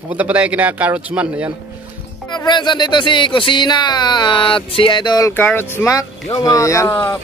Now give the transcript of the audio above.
Pupunta pa tayo kina Carrotsman. Ayan. Mga friends, andito si Kusina at si Idol Carrotsman. Yo mga Ayan.